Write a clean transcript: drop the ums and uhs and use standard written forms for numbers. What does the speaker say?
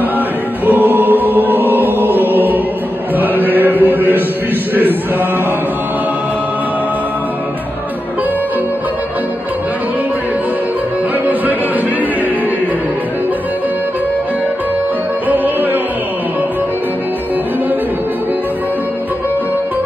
Majko, da ne budeš više sama. Ajmo, žena živi! To Vojo!